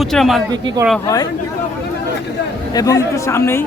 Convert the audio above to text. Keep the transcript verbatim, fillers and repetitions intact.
খুচরা মাছ বিক্রি করা হয় এবং একটু সামনেই।